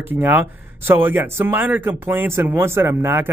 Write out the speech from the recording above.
Out. So again, some minor complaints and ones that I'm not going